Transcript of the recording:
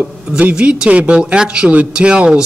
The vtable actually tells